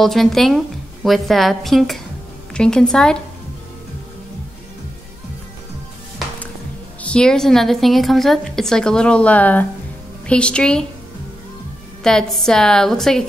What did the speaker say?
Cauldron thing with a pink drink inside. Here's another thing it comes with. It's like a little pastry that's looks like a